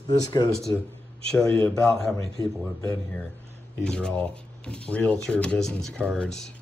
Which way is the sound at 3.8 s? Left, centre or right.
Centre.